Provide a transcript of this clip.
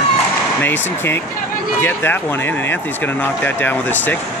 Mason can't get that one in, and Anthony's going to knock that down with his stick.